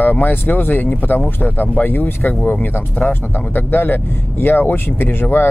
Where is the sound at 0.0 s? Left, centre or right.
Left.